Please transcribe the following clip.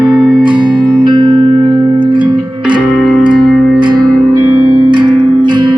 (no speech)